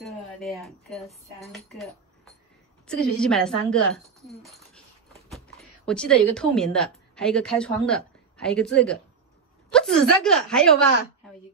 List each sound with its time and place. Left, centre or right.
0.1 s a woman's voice: centre